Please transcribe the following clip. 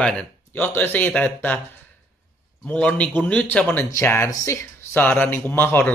Johtuen siitä, että mulla on niinku nyt semmonen chanssi saada niinku mahdollisesti.